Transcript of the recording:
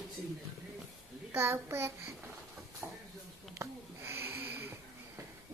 Kopen.